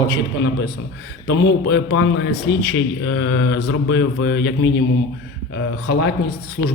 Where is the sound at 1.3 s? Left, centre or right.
Left.